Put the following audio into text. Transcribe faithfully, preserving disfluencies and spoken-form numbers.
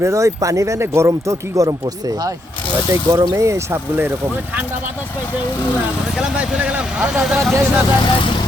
ওই পানি ভ্যানে গরম তো, কি গরম পড়ছে, হয়তো এই গরমেই এই সাপগুলো এরকম। ঠান্ডা বাতাস পাইছে। গেলাম ভাই, চলে গেলাম। আচ্ছা, আচ্ছা, দেশে।